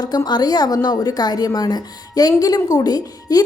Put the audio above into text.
അറിയാവുന്ന ഒരു കാര്യമാണ്. എങ്കിലും കൂടി ഈ